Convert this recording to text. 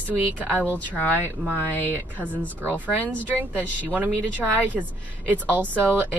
Next week I will try my cousin's girlfriend's drink that she wanted me to try, because it's also